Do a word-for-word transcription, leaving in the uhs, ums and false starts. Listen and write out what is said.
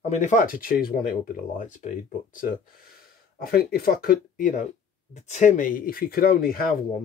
I mean, if I had to choose one, it would be the Lightspeed. But uh, I think if I could, you know, the Timmy, if you could only have one,